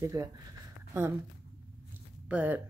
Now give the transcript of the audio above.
Girl. But